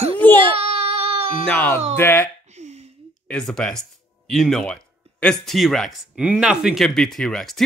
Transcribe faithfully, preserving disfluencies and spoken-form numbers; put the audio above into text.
What? No. Now that is the best. You know it. It's T-Rex. Nothing can beat T-Rex.